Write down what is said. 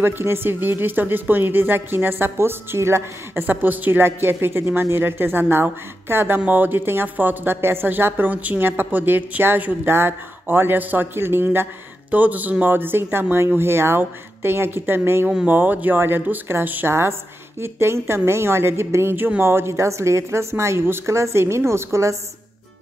Aqui nesse vídeo estão disponíveis aqui nessa apostila. Essa apostila aqui é feita de maneira artesanal. Cada molde tem a foto da peça já prontinha para poder te ajudar. Olha só que linda. Todos os moldes em tamanho real. Tem aqui também um molde, olha, dos crachás. E tem também, olha, de brinde o molde das letras maiúsculas e minúsculas.